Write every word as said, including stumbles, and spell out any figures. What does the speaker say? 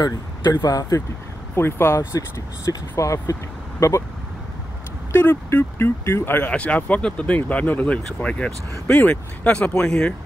thirty, thirty-five, fifty, forty-five, sixty, sixty-five, fifty. But, but, do, do, do, do, do. I, I, I fucked up the things, but I know the lyrics for like apps. But anyway, that's not the point here.